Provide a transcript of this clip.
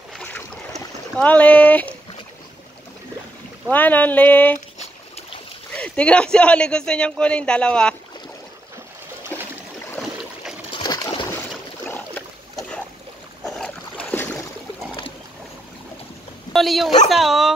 Oli! One only. Tignan mo si Oli, gusto niyang kunin dalawa. Oli yung isa, oh.